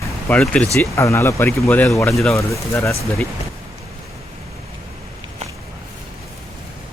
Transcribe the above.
பழுத்துருச்சு, அதனால் பறிக்கும் போதே அது உடஞ்சி தான் வருது. இதான் ராஸ்பெரி.